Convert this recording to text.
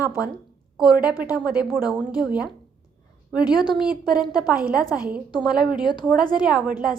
आपण कोरड्या पिठामध्ये बुडवून घेऊया. व्हिडिओ तुम्ही इथपर्यंत पाहिलाच आहे. तुम्हाला व्हिडिओ थोडा जरी आवडला